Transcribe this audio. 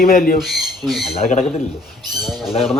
ടീമിലല്ലയോ, അല്ലാതെ കിടക്കത്തില്ലല്ലോ. അല്ലാതെ കിടന്ന.